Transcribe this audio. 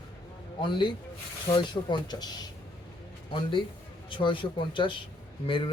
Only 650, only 650। Maroon.